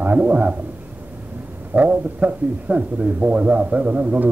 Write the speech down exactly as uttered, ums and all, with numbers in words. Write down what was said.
I know what happens. All the touchy, sensitive boys out there, they're never going to